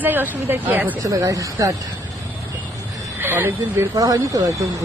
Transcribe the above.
অসুবিধা কি আছে? হচ্ছে না গাড়িটা স্টার্ট, অনেকদিন বের করা হয়নি তো একদম।